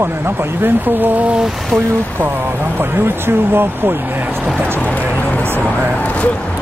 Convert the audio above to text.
ね、なんかイベントというか、なんか YouTuber っぽいね、人たちもね、いるんですよね。